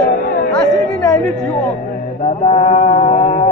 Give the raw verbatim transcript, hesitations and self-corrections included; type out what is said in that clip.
Asi inini I need you all.